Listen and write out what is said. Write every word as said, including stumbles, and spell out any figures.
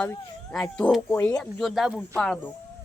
આવી આ ધોકો એક જો દાબુન પાડ દો.